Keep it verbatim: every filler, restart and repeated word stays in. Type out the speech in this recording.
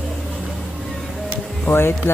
Wait lang.